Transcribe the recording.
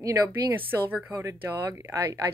You know, being a silver-coated dog, I